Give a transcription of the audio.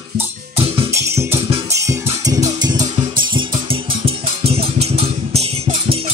(no speech)